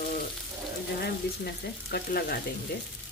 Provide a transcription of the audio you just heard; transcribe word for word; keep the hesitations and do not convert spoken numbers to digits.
जो है बीच में से कट लगा देंगे।